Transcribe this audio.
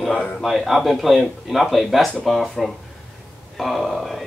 Like I've been playing, I played basketball from